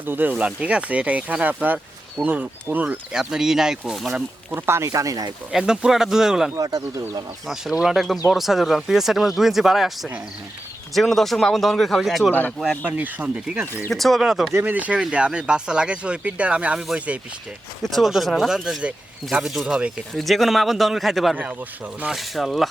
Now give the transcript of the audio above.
দুধের উলান, ঠিক আছে? এটা এখানে আপনার কোনো কোনো আপনার ই নাই কো, মানে কোনো পানি টানি নাই কো। একদম পুরোটা দুধের উলান। পুরোটা দুধের উলান আছে। মাশাআল্লাহ, উলানটা একদম বড় সাইজের উলান, পিএস সাইডের মধ্যে 2 ইঞ্চি বাড়ায় আসছে। হ্যাঁ হ্যাঁ, যে কোনো দর্শক মা বোন দহন করে খাবে, কিচ্ছু বলবে না। একবার নিঃসন্দেহে, ঠিক আছে? কিচ্ছু বলবে না তো? যেমনি সেমনি আমি বাচ্চা লাগাইছি ওই পিঠটা, আমি বইছি এই পিঠে, কিচ্ছু বলতেছে না, না? যে গাভীর দুধ হবে কিনা। যে কোনো মা বোন দহন করে খাইতে পারবে। হ্যাঁ অবশ্যই অবশ্যই। মাশাআল্লাহ।